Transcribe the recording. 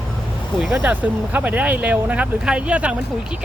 ปุ๋ยก็จะซึมเข้าไปได้เร็วนะครับ หรือใครที่จะสั่งเป็นปุ๋ยขี้